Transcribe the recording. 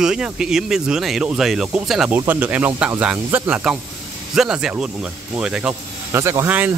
Dưới nhá, cái yếm bên dưới này độ dày nó cũng sẽ là 4 phân, được em Long tạo dáng rất là cong, rất là dẻo luôn mọi người. Mọi người thấy không? Nó sẽ có hai.